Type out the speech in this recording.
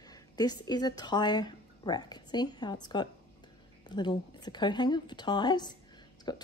This is a tie rack. See how it's got the little, it's a coat hanger for ties. It's got